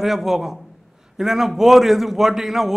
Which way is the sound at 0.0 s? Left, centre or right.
Centre.